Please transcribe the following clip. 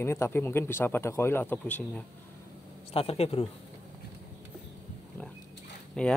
ini, tapi mungkin bisa pada coil atau businya. Starter ke bro. Nah, ini ya.